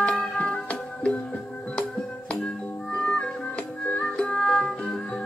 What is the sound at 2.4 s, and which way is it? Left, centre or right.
Music, centre.